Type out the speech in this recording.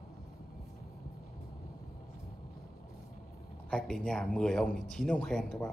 Khách đến nhà 10 ông thì 9 ông khen các bạn.